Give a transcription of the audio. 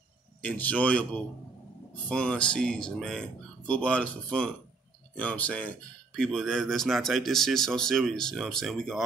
Enjoyable, fun season, man. Football is for fun. You know what I'm saying? People, let's not take this shit so serious. You know what I'm saying? We can